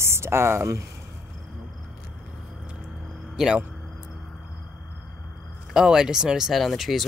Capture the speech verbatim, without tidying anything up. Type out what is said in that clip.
Um, you know, oh, I just noticed that on the trees.